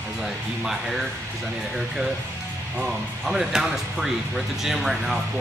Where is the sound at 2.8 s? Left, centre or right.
Centre.